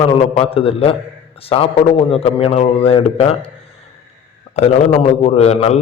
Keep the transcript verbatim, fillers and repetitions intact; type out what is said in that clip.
அளவில் பார்த்ததில்ல. சாப்பாடும் கொஞ்சம் கம்மியான அளவு தான் எடுப்பேன். அதனால நம்மளுக்கு ஒரு நல்ல.